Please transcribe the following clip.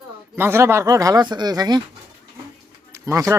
মাংসটা বার করো, ঢালো সাকি মাংসটা।